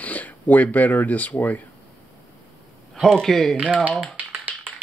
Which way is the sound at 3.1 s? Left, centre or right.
Centre.